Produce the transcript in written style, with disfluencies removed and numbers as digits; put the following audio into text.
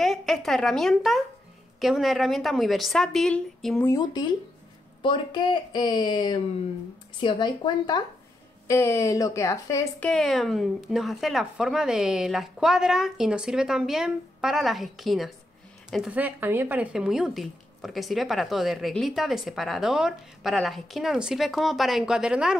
Esta herramienta, que es una herramienta muy versátil y muy útil, porque si os dais cuenta, lo que hace es que nos hace la forma de la escuadra y nos sirve también para las esquinas. Entonces a mí me parece muy útil, porque sirve para todo, de reglita, de separador, para las esquinas, nos sirve como para encuadernar.